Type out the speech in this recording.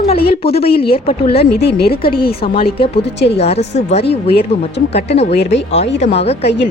நிலையில் புதுவையில் ஏற்பட்டுள்ள நிதி நெருக்கடியை சமாளிக்க புதுச்சேரி அரசு வரி உயர்வு மற்றும் கட்டண உயர்வை ஆயுதமாக கையில்